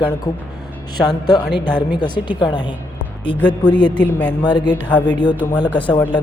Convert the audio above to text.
ठिकाण खूप शांत आणि धार्मिक असे ठिकाण आहे. इगतपुरी येथील म्यानमार गेट हा व्हिडिओ तुम्हाला कसा वाटला?